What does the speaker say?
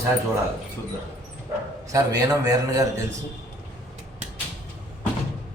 Sir చూడాలి. చూద్దాం. Sir, Veenam Veeranna గారు తెలుసు.